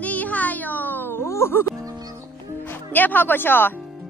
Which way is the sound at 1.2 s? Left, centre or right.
Left.